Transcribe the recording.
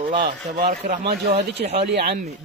الله تبارك الرحمن. جو هذيك الحوليه عمي.